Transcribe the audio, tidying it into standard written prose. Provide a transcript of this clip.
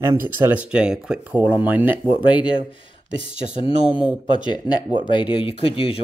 M6LSJ, a quick call on my network radio. This is just a normal budget network radio. You could use your